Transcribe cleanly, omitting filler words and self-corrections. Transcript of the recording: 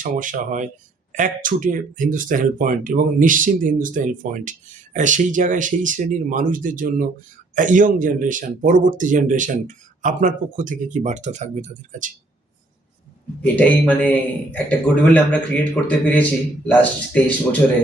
সমস্যা হয়, এক ছুটে হিন্দুস্তান হেলথ পয়েন্ট এবং নিশ্চিন্তে হিন্দুস্তান হেলথ পয়েন্ট, সেই জায়গায় সেই শ্রেণীর মানুষদের জন্য, ইয়ং জেনারেশন, পরবর্তী জেনারেশন, আপনার পক্ষ থেকে কি বার্তা থাকবে তাদের কাছে? এটাই মানে একটা গুডউইল আমরা ক্রিয়েট করতে পেরেছি লাস্ট 23 বছরে।